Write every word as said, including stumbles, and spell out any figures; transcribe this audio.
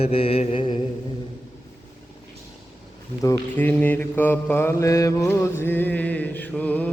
রে। দক্ষিণীর কপালে বুঝি।